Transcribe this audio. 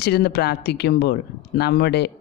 ഇരുന്ന് പ്രാർത്ഥിക്കുമ്പോൾ നമ്മുടെ